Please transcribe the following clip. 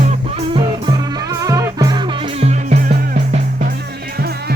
பொண்ணு பொருளோ தேவையில்லைங்க.